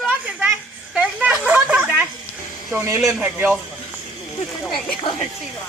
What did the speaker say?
รถอย่างไรเพลงนั่งรถอย่างไร ช่วงนี้เล่นแพ็กเดียว แพ็กเดียว